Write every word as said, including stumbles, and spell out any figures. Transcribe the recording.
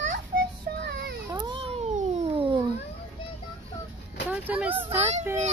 Oh. Tell them stop it.